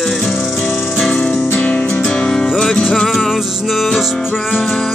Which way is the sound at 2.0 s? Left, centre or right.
Centre.